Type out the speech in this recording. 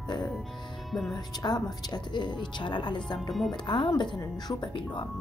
በመፍጫ መፍጨት ይቻላል። አለዛም ደግሞ በጣም በትንንሹ በቢላዋ።